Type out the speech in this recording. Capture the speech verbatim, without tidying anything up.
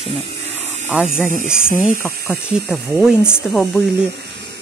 А за, с ней как какие-то воинства были.